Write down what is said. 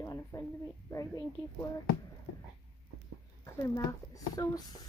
Want to find the right Banky for her. Because her mouth is so